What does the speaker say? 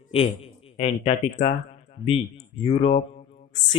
A Antarctica, B Europe, C.